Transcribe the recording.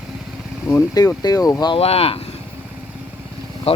หมุนติ้วติ้วเพราะว่า เขา